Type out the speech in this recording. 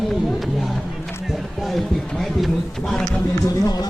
อยากจะได้ติดไม้ติดมือบ้านนะครับเรียนเชิญที่ห้องรับ